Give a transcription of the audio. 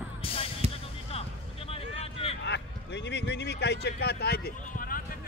Nu-i nimic, nu-i nimic, ai încercat, haide.